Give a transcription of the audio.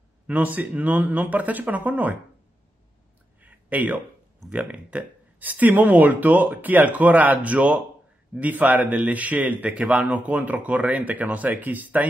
Non partecipano con noi. E io, ovviamente, stimo molto chi ha il coraggio di fare delle scelte che vanno controcorrente, che non sai chi sta.